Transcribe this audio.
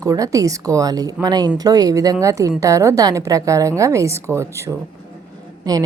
కూడా తీసుకోవాలి. మన ఇంట్లో ఏ విధంగా తింటారో దాని ప్రకారంగా వేసుకోవచ్చు. నేను.